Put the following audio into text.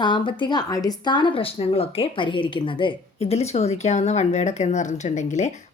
സാമ്പത്തിക അടിസ്ഥാന പ്രശ്നങ്ങളൊക്കെ പരിഹരിക്കുന്നത്. ഇതിൽ ചോദിക്കാവുന്ന വൺ വേർഡൊക്കെ എന്ന് പറഞ്ഞിട്ടുണ്ടെങ്കിൽ